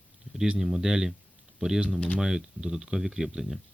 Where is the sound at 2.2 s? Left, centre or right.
Centre.